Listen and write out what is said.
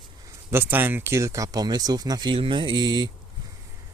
Dostałem kilka pomysłów na filmy i